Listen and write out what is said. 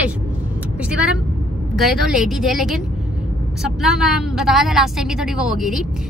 पिछली बार हम गए तो लेट ही थे, लेकिन सपना मैम बताया था लास्ट टाइम भी थोड़ी वो हो गई थी।